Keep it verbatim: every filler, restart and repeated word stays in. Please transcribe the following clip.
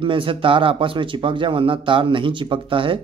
में से तार आपस में चिपक जाए, वरना तार नहीं चिपकता है।